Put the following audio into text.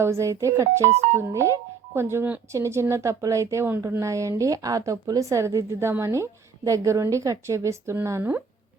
Blouse అయితే cut చేస్తుంది. కొంచెం చిన్న చిన్న తప్పులు అయితే ఉంటున్నాయండి. ఆ తప్పులు సరిదిద్దుదామని దగ్గరుండి కట్ చేపిస్తున్నాను.